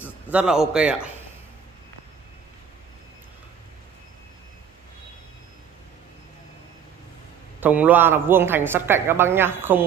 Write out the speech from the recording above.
Rất là ok ạ. Thùng loa là vuông thành sắt cạnh các bác nhá, không.